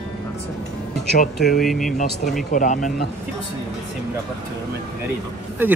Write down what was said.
Grazie. 18 eurini il nostro amico ramen. Ti posso dire che sembra particolarmente carino? Io.